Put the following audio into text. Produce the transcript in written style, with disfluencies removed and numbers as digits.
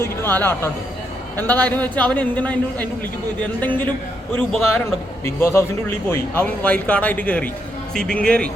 നോക്കിയിട്ട് നാലാട്ടാട്ടു. എന്താ കാര്യം എന്ന് വെച്ചാൽ അവൻ എന്തിനാ അതിന്റെ ഉള്ളിലേക്ക് പോയത്? എന്തെങ്കിലും ഒരു ഉപകാരം ഉണ്ടോ? ബിഗ് ബോസ് ഹൗസിന്റെ ഉള്ളിൽ പോയി അവൻ വൈൽഡ് കാർഡായിട്ട് കയറി, സിബിൻ കയറി.